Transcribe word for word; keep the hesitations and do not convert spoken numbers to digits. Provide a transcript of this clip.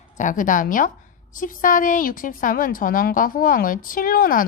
자, 그 다음이요. 십사 대 육십삼은 전항과 후항을 칠로 나누.